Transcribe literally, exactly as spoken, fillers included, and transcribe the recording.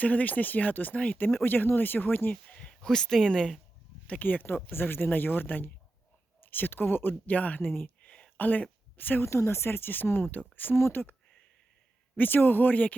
Це величне свято, знаєте, ми одягнули сьогодні хустини, такі, як то завжди на Йордані, святково одягнені, але все одно на серці смуток, смуток від цього горя, яке